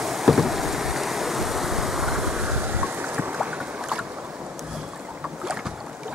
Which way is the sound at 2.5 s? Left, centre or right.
Right.